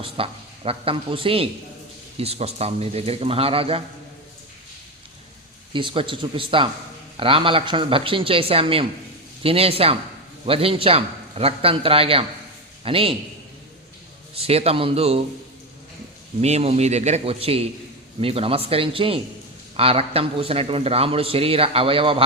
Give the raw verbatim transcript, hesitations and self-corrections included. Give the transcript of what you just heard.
వస్తా, రక్తం పూసి తీసుకొస్తాం మీ దగ్గరికి మహారాజా, తీసుకొచ్చి చూపిస్తాం. రామలక్ష్మణులు భక్షించేశాం, మేము తినేశాం, వధించాం, రక్తం త్రాగాం అని సీత ముందు మేము మీ దగ్గరకు వచ్చి మీకు నమస్కరించి ఆ రక్తం పూసినటువంటి రాముడు శరీర అవయవ.